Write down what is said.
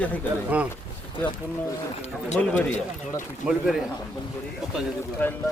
आहे का नाही? ते आपण मलबरी आहे. मलबेरी.